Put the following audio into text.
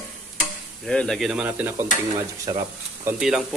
Ayan, lagyan naman natin ng konting magic sarap. Konti lang po.